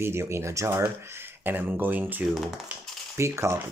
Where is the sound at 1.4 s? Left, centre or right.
Right.